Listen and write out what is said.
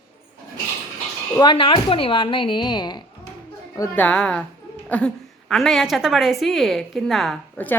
వాడిని ఆడుకొని అన్నయ్యని వద్దా? అన్నయ్య చెత్త పడేసి కింద వచ్చే.